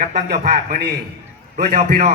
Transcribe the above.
กับตั้งเจ้าภาพมื้อนี้โดยเฉพาะพี่น้อง